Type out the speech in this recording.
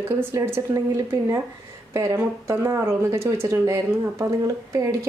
വിസിലടിച്ചിട്ടുണ്ടെങ്കിൽ പിന്നെ പെര മൊത്തം നാറുമെന്നൊക്കെ ചോദിച്ചിട്ടുണ്ടായിരുന്നു. അപ്പോൾ നിങ്ങൾ പേടിക്കാൻ.